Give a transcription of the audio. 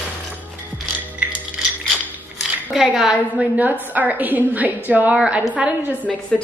Okay guys, my nuts are in my jar. I decided to just mix the